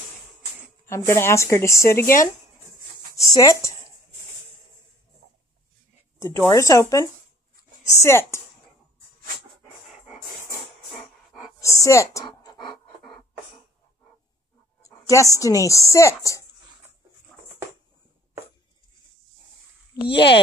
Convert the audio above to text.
I'm going to ask her to sit again. Sit. The door is open. Sit. Sit. Destiny, sit. Yay.